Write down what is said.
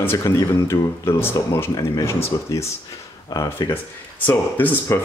You can even do little stop motion animations with these figures. So this is perfect.